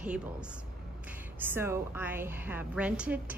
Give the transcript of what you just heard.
Tables. So I have rented.